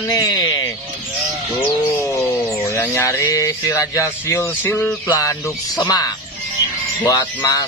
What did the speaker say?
Nih. Tuh, yang nyari si Raja Siul-Siul Pelanduk Semak. Buat Mas.